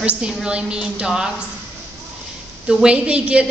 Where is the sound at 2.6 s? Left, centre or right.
Centre.